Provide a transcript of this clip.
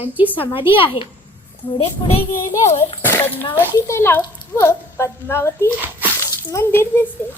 यांची समाधी आहे. थोडे पुढे गेल्यावर पद्मावती तलाव व पद्मावती मंदिर दिसते.